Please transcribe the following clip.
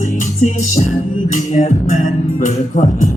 สิ่งที่ฉันเรียกมันเบิกความ